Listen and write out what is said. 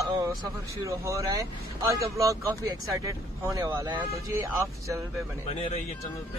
सफर शुरू हो रहा है। आज का ब्लॉग काफी एक्साइटेड होने वाला है, तो जी आप चैनल पे बने रहिए चैनल पे।